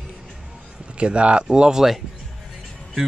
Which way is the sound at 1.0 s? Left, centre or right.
Right.